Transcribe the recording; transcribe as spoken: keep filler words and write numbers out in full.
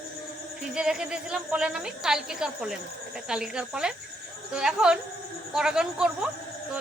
ফ্রিজে রেখে দিয়েছিলাম পলেন আমি, কালকেকার পলেন, এটা কালকেকার পলেন। তো এখন পরাগায়ন করব। তো।